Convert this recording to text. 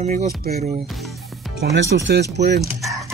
Amigos, pero con esto ustedes pueden.